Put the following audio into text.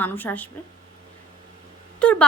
মানুষ আসবে। তোর।